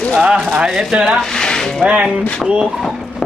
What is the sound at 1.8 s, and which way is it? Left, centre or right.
Speech, right.